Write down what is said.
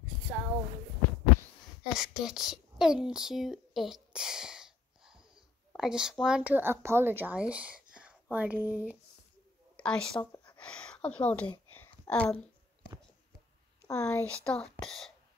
So let's get into it. I just want to apologize why did I stop uploading. I stopped.